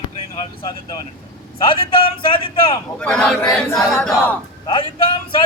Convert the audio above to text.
Train halt సాధిద్దామని. సాధిద్దాం, సాధిద్దాం, సాధిద్దాం.